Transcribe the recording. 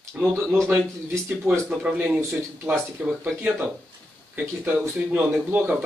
Ну, нужно вести поиск в направлении все этих пластиковых пакетов, каких-то усредненных блоков.